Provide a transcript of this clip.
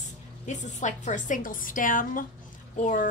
This is like for a single stem or